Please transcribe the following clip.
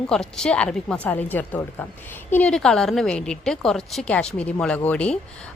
കുറച്ച് അറബിക് മസാലയും ചേർത്ത് കൊടുക്കാം. ഇനി ഒരു കളറിന് വേണ്ടിയിട്ട് കുറച്ച് കാശ്മീരി മുളക് പൊടി,